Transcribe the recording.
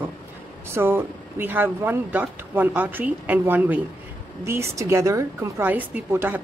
So we have one duct, one artery, and one vein. These together comprise the porta.